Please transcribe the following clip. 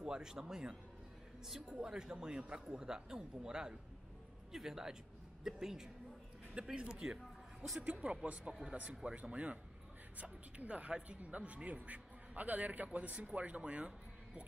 Horas da manhã. 5 horas da manhã para acordar é um bom horário? De verdade? Depende. Depende do quê? Você tem um propósito para acordar 5 horas da manhã? Sabe o que que me dá raiva, o que que me dá nos nervos? A galera que acorda 5 horas da manhã porque